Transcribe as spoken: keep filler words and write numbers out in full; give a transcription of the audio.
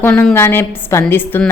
అనుగుణంగానే స్పందిస్తున్న.